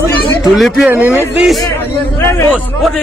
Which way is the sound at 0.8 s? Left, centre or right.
Right.